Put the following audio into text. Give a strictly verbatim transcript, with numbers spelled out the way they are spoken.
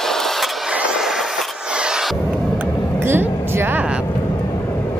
Good job.